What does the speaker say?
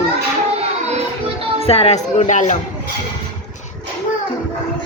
સરસ, ગુડ. હાલો.